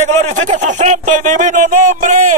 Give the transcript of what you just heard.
Glorifique su santo y divino nombre.